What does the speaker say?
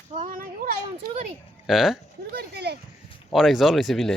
হ্যাঁ, অনেক জল হয়েছে বিলে।